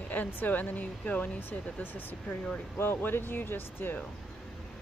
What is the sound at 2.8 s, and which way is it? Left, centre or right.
Speech, left.